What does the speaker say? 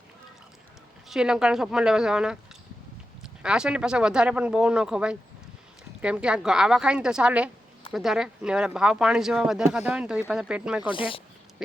શ્રીલંકાના શોપમાં લેવા જવાના. આ છે ને પાછા વધારે પણ બહુ ન ખવાય, કેમ કે આ આવા ખાય ને તો ચાલે વધારે, ને ઓલા ભાવ પાણી જેવા વધારે ખાધા હોય ને તો એ પાછા પેટમાં કઠે.